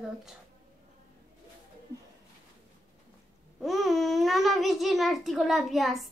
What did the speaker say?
Doccia. Non avvicinarti con la piastra.